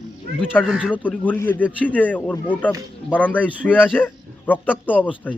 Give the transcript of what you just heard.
দু চারজন ছিল, তড়ি ঘড়ি গিয়ে দেখছি যে ওর বউটা বারান্দায় শুয়ে আছে রক্তাক্ত অবস্থায়।